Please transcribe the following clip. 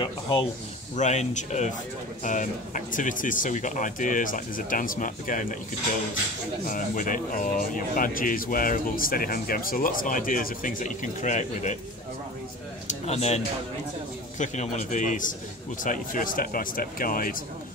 A whole range of activities, so we've got ideas like there's a dance mat game that you could build with it, or your badges, wearables, Steadyhand games. So lots of ideas of things that you can create with it. And then clicking on one of these will take you through a step-by-step guide.